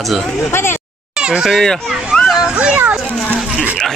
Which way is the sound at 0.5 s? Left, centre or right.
Left.